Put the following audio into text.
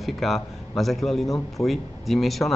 Ficar, mas aquilo ali não foi dimensionado.